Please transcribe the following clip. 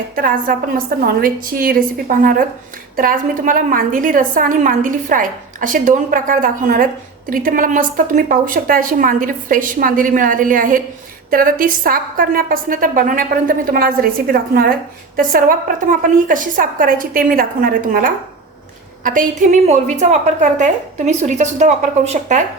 तर आज आपण मस्त नॉनव्हेजची रेसिपी पाहणार आहोत. तर आज मी तुम्हाला मांदिली रस्सा आणि मांदिली फ्राय असे दोन प्रकार दाखवणार आहेत. तर इथे मला मस्त तुम्ही पाहू शकता अशी मांदिली, फ्रेश मांदिली मिळालेली आहेत. तर आता ती साफ करण्यापासून तर बनवण्यापर्यंत मी तुम्हाला आज रेसिपी दाखवणार आहे. तर सर्वात प्रथम आपण ही कशी साफ करायची ते मी दाखवणार आहे तुम्हाला. आता इथे मी मोरवीचा वापर करत आहे, तुम्ही सुरीचा सुद्धा वापर करू शकताय.